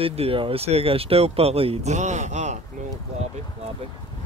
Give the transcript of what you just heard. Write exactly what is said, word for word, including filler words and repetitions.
Video, es vienkārši tev palīdzu. Ā, ā, nu, labi, labi.